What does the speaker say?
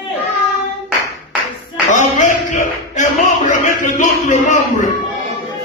Avec un membre avec d'autres membres.